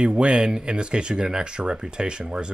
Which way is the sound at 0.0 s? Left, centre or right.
Right.